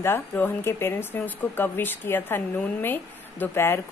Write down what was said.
रोहन के पेरेंट्स ने उसको कब विश किया था? नून में, दोपहर।